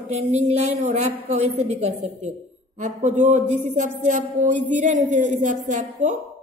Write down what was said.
Standing line और आपका वैसे भी कर सकते हो। आपको जो जिस हिसाब से आपको इजी रहे उस हिसाब से आपको।